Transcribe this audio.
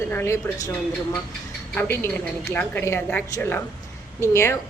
அதனாலே பிரச்சனை வந்துருமா அப்படின்னு நீங்கள் நினைக்கலாம். கிடையாது. ஆக்சுவலாக நீங்கள்